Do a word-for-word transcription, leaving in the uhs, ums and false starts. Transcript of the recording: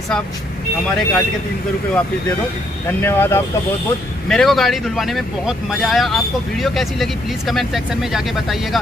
साहब हमारे कार्ड के तीन सौ रुपये वापस दे दो। धन्यवाद आपका बहुत बहुत। मेरे को गाड़ी धुलवाने में बहुत मज़ा आया। आपको वीडियो कैसी लगी please comment section में जाके बताइएगा।